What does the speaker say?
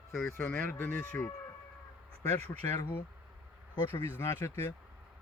Селекціонер Денисюк. В першу чергу хочу відзначити.